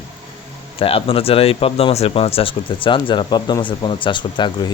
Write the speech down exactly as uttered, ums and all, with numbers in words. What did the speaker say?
তাই আপনারা যারা এই পাবদা মাছের পোনা চাষ করতে চান, যারা পাবদা মাছের পোনা চাষ করতে আগ্রহী।